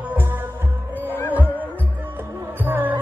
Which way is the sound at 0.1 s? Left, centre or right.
Right.